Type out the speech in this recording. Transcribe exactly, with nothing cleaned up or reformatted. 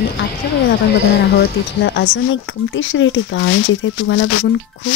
आणि आजच्या वेळेत आपण बघणार आहोत तिथलं अजून एक गमतीशीर ठिकाण, जिथे तुम्हाला बघून खूप.